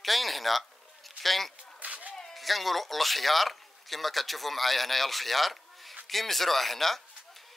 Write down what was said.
كاين هنا، كاين كنقولوا الخيار كما كتشوفوا معايا هنايا، الخيار كي مزروع هنا.